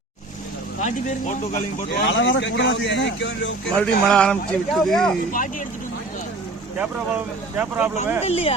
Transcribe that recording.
மறுபடியும் மழை ஆரம்பிச்சு விட்டது. क्या प्रॉब्लम है?